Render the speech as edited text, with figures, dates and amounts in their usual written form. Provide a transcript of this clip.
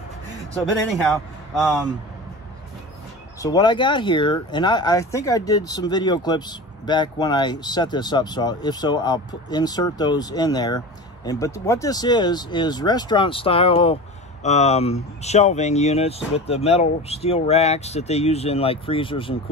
So, but anyhow, so what I got here, and I think I did some video clips back when I set this up, so if so, I'll insert those in there. But what this is, is restaurant style shelving units with the metal steel racks that they use in like freezers and